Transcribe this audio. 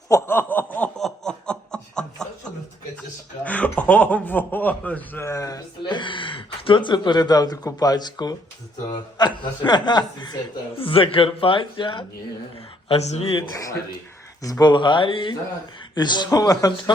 Що вона така тяжка? О Боже! Представляєш? Хто це передав таку пачку? То наша підписниця та. З Закарпаття? Ні. А звідки? Болгарії. З Болгарії? Так. І що вона там?